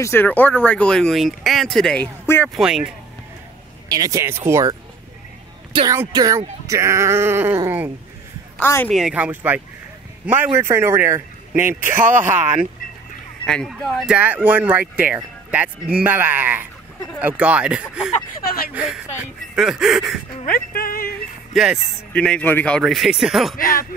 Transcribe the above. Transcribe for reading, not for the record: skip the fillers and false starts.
Center or the regular league, and today we are playing in a tennis court. Down, down, down. I'm being accomplished by my weird friend over there named Callahan, and that one right there, that's Mama. Oh God. That's like rape face. Rape face. Yes, your name's going to be called Rape Face now. Yeah.